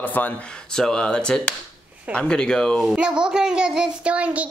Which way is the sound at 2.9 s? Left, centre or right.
Centre.